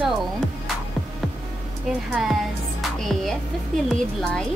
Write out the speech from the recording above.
So it has a 50 LED light.